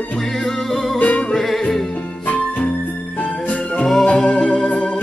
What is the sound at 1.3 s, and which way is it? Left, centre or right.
Music, centre.